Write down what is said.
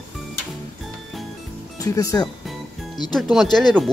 투입했어요. 이틀 동안 젤리를.